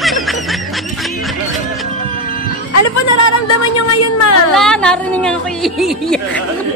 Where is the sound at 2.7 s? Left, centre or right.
Left.